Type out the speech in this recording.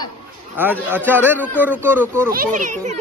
आज अच्छा, अरे रुको रुको रुको रुको रुको।